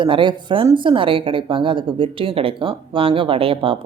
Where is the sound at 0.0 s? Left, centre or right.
Centre.